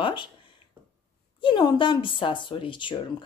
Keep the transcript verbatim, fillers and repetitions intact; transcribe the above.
Var. Yine ondan bir saat sonra içiyorum.